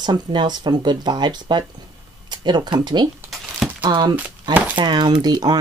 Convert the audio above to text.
Something else from Goodvibes, but it'll come to me. I found the